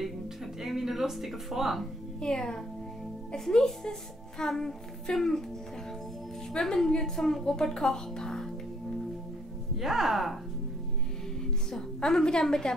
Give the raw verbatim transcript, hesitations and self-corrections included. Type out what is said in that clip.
Hat irgendwie eine lustige Form. Ja. Als nächstes fahren, schwimmen, schwimmen wir zum Robert-Koch-Park. Ja. So, fahren wir wieder mit der